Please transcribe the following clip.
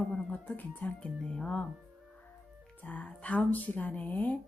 보는 것도 괜찮겠네요. 자, 다음 시간에.